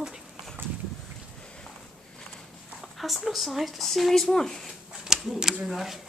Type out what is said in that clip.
Hospital Sized Series 1. Ooh, these are not.